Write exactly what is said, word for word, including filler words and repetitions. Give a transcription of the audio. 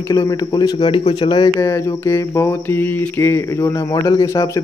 Kilometre कुल इस गाड़ी को चलाया गया है, जो कि बहुत ही इसके जो ना मॉडल के हिसाब से।